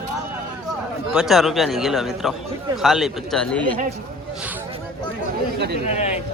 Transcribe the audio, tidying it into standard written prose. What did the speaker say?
50 રૂપિયાની કિલો મિત્રો, ખાલી 50 લીલી.